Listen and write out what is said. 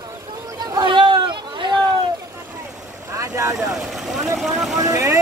आ जाओ जाओ।